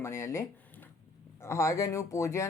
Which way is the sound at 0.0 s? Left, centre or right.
Left.